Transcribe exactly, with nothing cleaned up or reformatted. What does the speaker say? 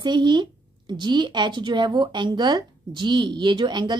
ही जी H जो है वो एंगल जी, ये जो एंगल।